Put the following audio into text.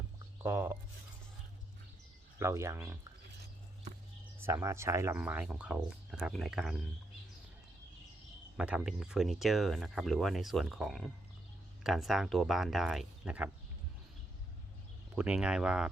ก็ เรายัง สามารถใช้ลำไม้ของเขานะครับ ในการ มาทำเป็นเฟอร์นิเจอร์นะครับ หรือว่าในส่วนของ การสร้างตัวบ้านได้นะครับ พูดง่ายๆว่า